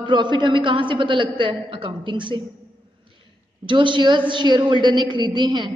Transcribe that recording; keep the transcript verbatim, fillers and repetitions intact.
Profit हमें कहाँ से पता लगता है? अकाउंटिंग से। जो shares share holder ने खरीदे हैं।